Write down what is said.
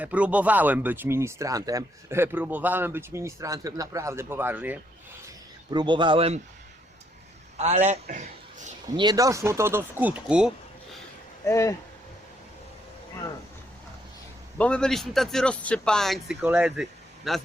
Próbowałem być ministrantem, naprawdę poważnie. Próbowałem, ale nie doszło to do skutku. Bo my byliśmy tacy roztrzepańcy koledzy. Nas